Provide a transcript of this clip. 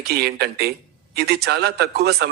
ఏంటంటే, ఇది చాలా తక్కువ.